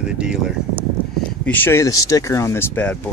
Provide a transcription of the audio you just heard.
The dealer. Let me show you the sticker on this bad boy.